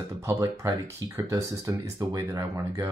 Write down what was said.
That the public-private key cryptosystem is the way that I want to go.